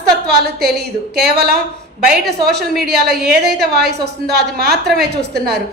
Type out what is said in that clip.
మనస్తత్వాలు తెలియదు. కేవలం బయట సోషల్ మీడియాలో ఏదైతే వాయిస్ వస్తుందో అది మాత్రమే చూస్తున్నారు.